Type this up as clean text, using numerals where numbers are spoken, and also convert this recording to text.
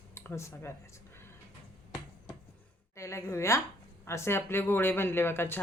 असं करायचं. त्याला घेऊया. असे आपले गोळे बनले बघा छान.